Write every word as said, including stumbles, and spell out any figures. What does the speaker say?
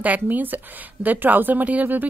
That means the trouser material will be